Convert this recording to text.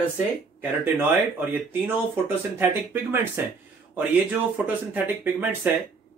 से कैरोटेनॉइड, और ये तीनों फोटोसिंथेटिक पिगमेंट्स हैं। और ये जो फोटोसिंथेटिक पिगमेंट्स हैं,